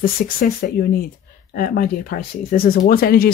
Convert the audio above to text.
the success that you need, my dear Pisces. This is a water energy.